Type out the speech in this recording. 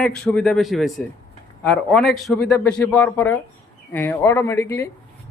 সুবিধা বেশি হয়েছে। আর অনেক সুবিধা বেশি পাওয়ার পরে অটোমেটিকলি।